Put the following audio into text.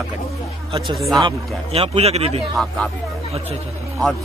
करी थी। अच्छा, यहाँ पूजा करी थी। हाँ, काफी। अच्छा। और।